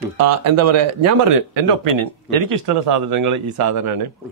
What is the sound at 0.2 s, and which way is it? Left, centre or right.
Speech, right.